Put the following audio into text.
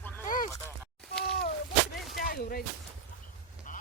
हो, चहा घेऊन राहिली.